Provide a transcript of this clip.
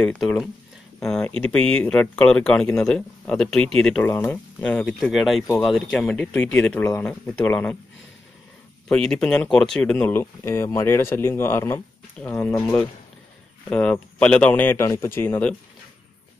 വിത്തുകളും. ഇതിപ്പോൾ ഈ റെഡ് കളറിൽ കാണിക്കുന്നത് അത് ട്രീറ്റ് ചെയ്തിട്ടുള്ളതാണ്. വിത്ത് കേടായി പോകാതിരിക്കാൻ വേണ്ടി ട്രീറ്റ് ചെയ്തിട്ടുള്ളതാണ് വിത്തുകളാണ്. അപ്പോൾ ഇതിപ്പോൾ ഞാൻ കുറച്ച് ഇടുന്നുള്ളൂ. മഴയുടെ ശല്യം കാരണം നമ്മൾ പല തവണയായിട്ടാണ് ഇപ്പോൾ ചെയ്യുന്നത്.